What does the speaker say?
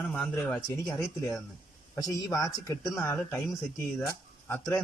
മാന്ത്രിക വാച്ച്. എനിക്കറിയത്തില്ലായിരുന്നു. പക്ഷേ ഈ വാച്ച് കെട്ടുന്ന ആള് ടൈം സെറ്റ് ചെയ്താൽ അത്രയും.